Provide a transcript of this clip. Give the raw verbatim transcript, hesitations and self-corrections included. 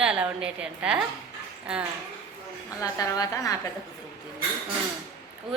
అలా ఉండేటి అంట. ఆ. మళ్ళా తర్వాత నా పెద్ద కూతురు పుట్టింది. ఉమ్.